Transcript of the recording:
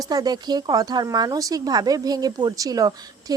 দেখে কথার মানসিকভাবে ভেঙে পড়ছিল। ঠিক।